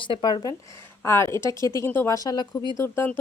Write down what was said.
আসতে পারবেন। আর এটা খেতে কিন্তু মাশাআল্লাহ খুবই দুর্দান্ত।